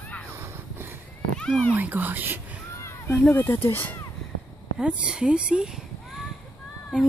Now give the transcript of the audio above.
Oh my gosh. And look at that. That's, you see? I mean,